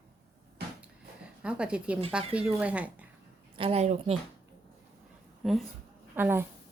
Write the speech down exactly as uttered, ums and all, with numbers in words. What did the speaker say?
เอาก็สิทิมปักที่อยู่ไว้ให้ อะไรลูกนี่ หืมอะไร